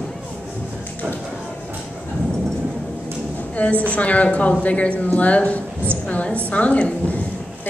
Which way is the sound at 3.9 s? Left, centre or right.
Left.